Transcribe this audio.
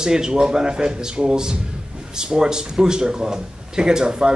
Proceeds will benefit the school's sports booster club. Tickets are $5.